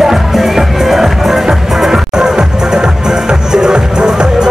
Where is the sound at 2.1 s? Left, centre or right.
Right.